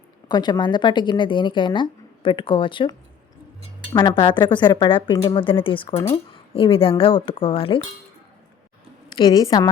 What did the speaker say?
కొంచెం మందపాటి గిన్నె దేనికైనా పెట్టుకోవచ్చు. మన పాత్రకు సరిపడా పిండి ముద్దను తీసుకొని ఈ విధంగా ఒత్తుకోవాలి. ఇది.